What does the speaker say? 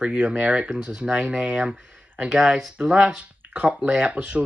For you Americans, it's 9 a.m. And guys, the last couple of episodes.